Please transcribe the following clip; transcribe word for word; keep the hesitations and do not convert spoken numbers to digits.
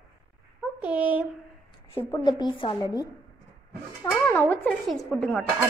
Okay, she put the piece already. Ah, now itself she's putting water.